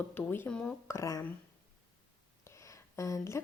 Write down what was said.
Готуємо крем. Для